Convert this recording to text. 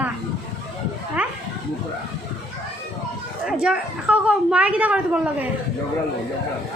হ্যাঁ, কও, কও, মায়ে কিতা করে তোমার লগে?